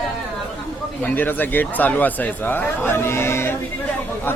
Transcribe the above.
मंदिराचा गेट चालू असायचा आणि.